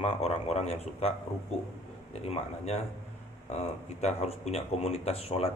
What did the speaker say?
Orang-orang yang suka ruku. Jadi maknanya kita harus punya komunitas sholat.